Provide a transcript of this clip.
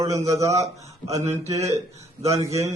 కదా అని అంటే దానికి ఏం.